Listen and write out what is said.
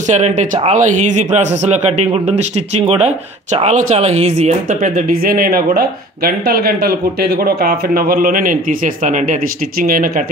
చూసారంటే చాలా ఈజీ ప్రాసెస్లో కటింగ్ ఉంటుంది. స్టిచ్చింగ్ కూడా చాలా చాలా ఈజీ. ఎంత పెద్ద డిజైన్ అయినా కూడా గంటలు గంటలు కుట్టేది కూడా ఒక హాఫ్ అన్ అవర్లోనే నేను తీసేస్తానండి. అది స్టిచ్చింగ్ అయినా కటింగ్.